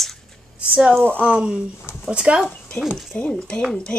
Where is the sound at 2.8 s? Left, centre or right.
Left.